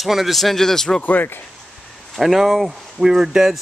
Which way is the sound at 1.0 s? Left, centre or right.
Left.